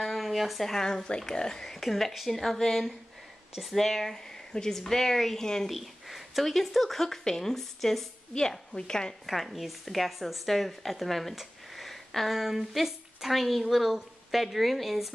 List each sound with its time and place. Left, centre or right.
0.0 s speech: centre
5.7 s a woman's voice: centre
8.4 s speech: centre
9.2 s a woman's voice: centre
11.7 s a sound: centre
12.7 s a woman's voice: centre